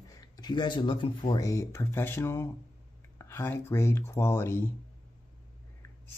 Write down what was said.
If you guys are looking for a professional, high-grade quality